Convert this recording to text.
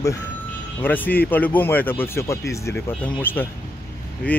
В России по-любому это бы все попиздили, потому что